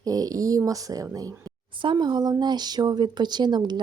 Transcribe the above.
і масивний. Саме головне, що відпочинок для